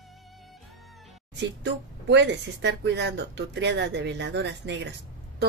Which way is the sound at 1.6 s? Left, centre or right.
Right.